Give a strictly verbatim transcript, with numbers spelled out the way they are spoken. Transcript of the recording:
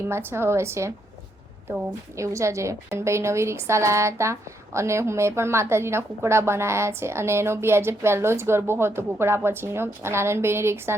છે હવે છે. તો એવું છે. આજે ભાઈ નવી રિક્ષા લાવ્યા હતા અને મેં પણ માતાજીના કુકડા બનાવ્યા છે અને એનો બી આજે પહેલો જ ગરબો હતો કુકડા પછીનો. અને આનંદભાઈની રિક્ષા.